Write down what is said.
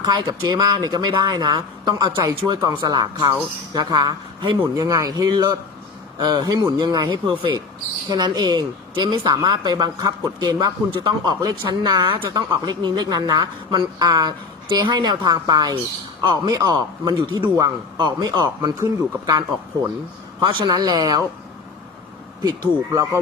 ใครกับเจ๊มากเนี่ยก็ไม่ได้นะ ต้องเอาใจช่วยกองสลากเขานะคะ ให้หมุนยังไงให้เลิศ ให้หมุนยังไงให้ perfect แค่นั้นเอง เจ๊ไม่สามารถไปบังคับกฎเกณฑ์ว่าคุณจะต้องออกเลขชั้นนะ จะต้องออกเลขนี้เลขนั้นนะ มัน เจ๊ให้แนวทางไป ออกไม่ออกมันอยู่ที่ดวง ออกไม่ออกมันขึ้นอยู่กับการออกผล เพราะฉะนั้นแล้ว ผิดถูกเราก็